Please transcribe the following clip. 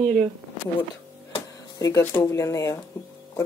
Вот приготовленные.